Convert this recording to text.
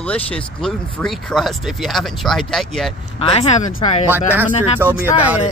Delicious gluten-free crust if you haven't tried that yet. I haven't tried it, My but I'm gonna have to told me about it.